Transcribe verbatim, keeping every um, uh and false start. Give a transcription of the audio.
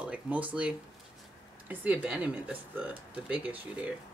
Like mostly it's the abandonment that's the, the big issue there.